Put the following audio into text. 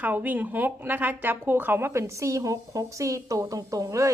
เขาวิ่ง6นะคะ จับคู่เขามาเป็น4 6 6 4โตตรงๆเลย